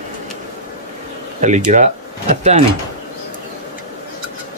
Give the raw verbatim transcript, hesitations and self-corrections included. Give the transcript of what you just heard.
الإجراء الثاني.